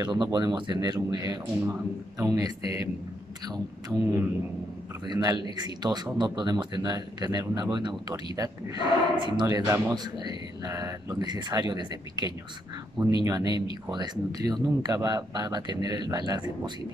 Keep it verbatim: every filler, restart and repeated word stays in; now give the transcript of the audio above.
No podemos tener un, eh, un, un, este, un, un profesional exitoso, no podemos tener, tener una buena autoridad si no le damos eh, la, lo necesario desde pequeños. Un niño anémico, desnutrido, nunca va, va, va a tener el balance positivo.